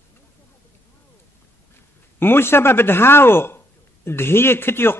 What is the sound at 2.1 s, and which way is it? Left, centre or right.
Speech, left.